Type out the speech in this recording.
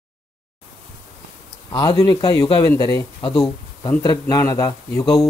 ಆಧುನಿಕ ಯುಗವೆಂದರೆ ಅದು ತಂತ್ರಜ್ಞಾನದ ಯುಗವೂ.